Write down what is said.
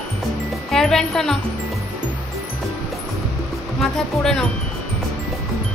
Hair ব্যান্ডটা নাও, মাথায় পরে নাও।